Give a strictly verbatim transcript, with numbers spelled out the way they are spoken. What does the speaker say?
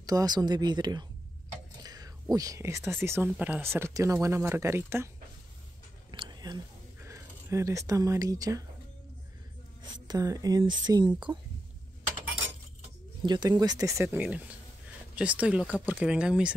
Todas son de vidrio. Uy, estas sí son para hacerte una buena margarita. Vean. A ver, esta amarilla está en cinco. Yo tengo este set, miren. Yo estoy loca porque vengan mis